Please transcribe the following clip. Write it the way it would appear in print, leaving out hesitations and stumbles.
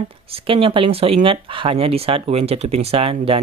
Scene yang paling Soe ingat hanya di saat Wayne jatuh pingsan dan